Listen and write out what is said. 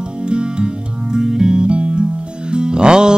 All.